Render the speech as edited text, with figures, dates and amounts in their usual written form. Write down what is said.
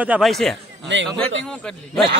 ભાઈ છે. નહીં, બેટિંગ હું કરી. બસ.